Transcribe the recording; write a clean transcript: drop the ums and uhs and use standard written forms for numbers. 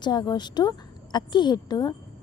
ಆಗುವಷ್ಟು ಅಕ್ಕಿ ಹಿಟ್ಟು.